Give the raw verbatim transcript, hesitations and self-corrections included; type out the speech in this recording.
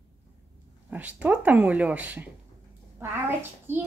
А что там у Лёши? Палочки.